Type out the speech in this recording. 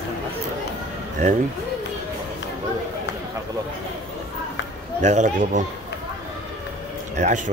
إيه؟ لا غلط يا بابا. العشرة.